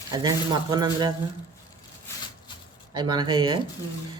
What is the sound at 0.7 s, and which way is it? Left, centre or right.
Speech, centre.